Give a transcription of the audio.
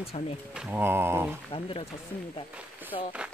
전에 네, 만들어졌습니다. 그래서.